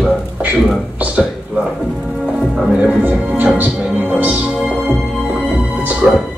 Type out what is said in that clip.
A pure state of love. I mean, everything becomes meaningless. It's great.